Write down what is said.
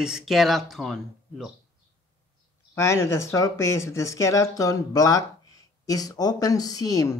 Skeleton look. Find the surface of the skeleton block is open seam.